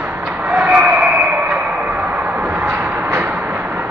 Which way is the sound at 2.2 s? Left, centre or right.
Right.